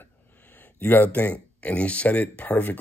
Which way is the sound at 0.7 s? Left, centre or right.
Left.